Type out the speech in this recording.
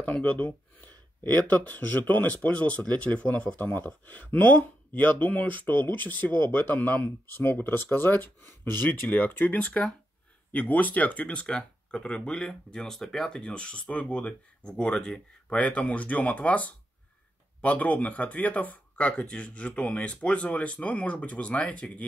Году этот жетон использовался для телефонов-автоматов. Но я думаю, что лучше всего об этом нам смогут рассказать жители Актюбинска и гости Актюбинска, которые были в 95-96 годы в городе. Поэтому ждем от вас подробных ответов, как эти жетоны использовались. Ну и, может быть, вы знаете, где